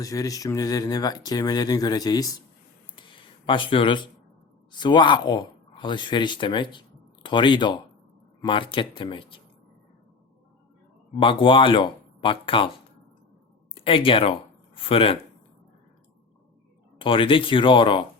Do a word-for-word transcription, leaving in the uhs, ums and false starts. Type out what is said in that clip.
Alışveriş cümlelerini ve kelimelerini göreceğiz. Başlıyoruz. Swao alışveriş demek. Torido market demek. Bagualo bakkal. Egero fırın. Torideki roro.